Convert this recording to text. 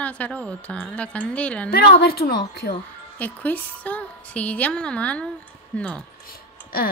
Una carota, la candela, no? Però ho aperto un occhio. E questo? Se gli diamo una mano? No.